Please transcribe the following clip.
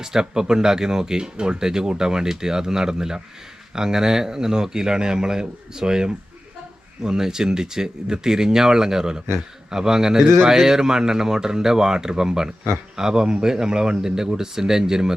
Step up ഉണ്ടാക്കി നോക്കി voltage കൂട്ടാൻ വേണ്ടിയിട്ട്, അത് നടന്നില്ല. അങ്ങനെ നോക്കിയിലാണ് നമ്മൾ സ്വയം ഒന്ന് ചിന്തിച്ച് ഇത് തിരിഞ്ഞാ വെള്ളം കയറുമല്ലോ. അപ്പോൾ അങ്ങനെ പഴയ ഒരു മണ്ണെണ്ണ മോട്ടറിന്റെ വാട്ടർ പമ്പാണ്. ആ പമ്പ് നമ്മളെ വണ്ടിന്റെ ഗുഡ്സിന്റെ എഞ്ചിനുമേ.